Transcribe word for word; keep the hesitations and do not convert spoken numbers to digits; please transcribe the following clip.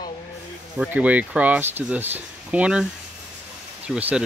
Work your way across to this corner through a set of